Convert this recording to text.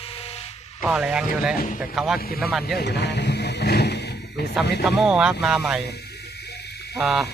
ก็แรงอยู่แหละแต่เขาว่ากินน้ำมันเยอะอยู่นะ มีซัมมิตโมครับมาใหม่